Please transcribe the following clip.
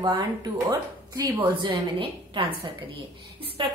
1, 2 और 3 बॉल्स जो है मैंने ट्रांसफर करी है। इस प्रकार।